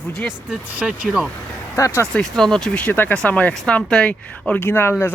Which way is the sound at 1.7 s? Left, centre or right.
Left.